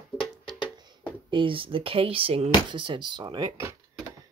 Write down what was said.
is the casing for said Sonic.